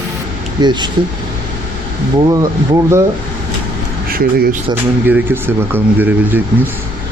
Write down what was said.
Geçti. Burada şöyle göstermem gerekirse bakalım görebilecek miyiz?